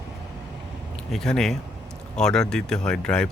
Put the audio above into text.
এখানে অর্ডার দিতে হয় ড্রাইভ।